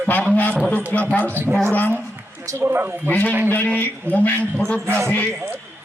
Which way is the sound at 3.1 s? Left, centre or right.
Left.